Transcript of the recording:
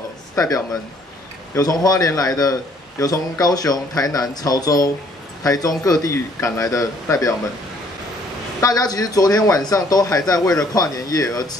代表们，有从花莲来的，有从高雄、台南、潮州、台中各地赶来的代表们。大家其实昨天晚上都还在为了跨年夜而。